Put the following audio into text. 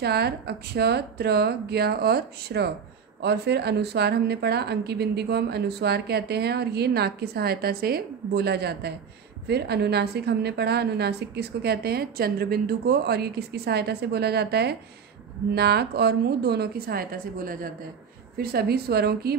4 अक्षर, त्र, ज्ञ और श्र। और फिर अनुस्वार हमने पढ़ा, अंकी बिंदी को हम अनुस्वार कहते हैं और ये नाक की सहायता से बोला जाता है। फिर अनुनासिक हमने पढ़ा, अनुनासिक किसको कहते हैं? चंद्रबिंदु को, और ये किसकी सहायता से बोला जाता है? नाक और मुंह दोनों की सहायता से बोला जाता है। फिर सभी स्वरों की